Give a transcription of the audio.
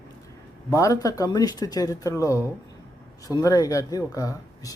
భారత కమ్యూనిస్టు చరిత్రలో సుందరయ్య గారిది ఒక